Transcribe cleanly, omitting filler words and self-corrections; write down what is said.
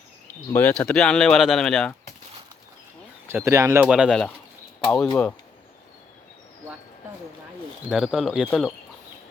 बघा, छत्री आणलाय, बरा झाला. मेल्या, छत्री आणल्यावर बरा झाला. पाऊस बघ. धरतलो येतलो.